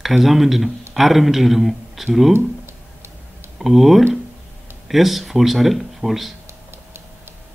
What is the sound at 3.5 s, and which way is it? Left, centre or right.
Speech, centre.